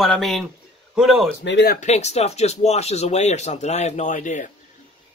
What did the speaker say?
But I mean, who knows? Maybe that pink stuff just washes away or something. I have no idea.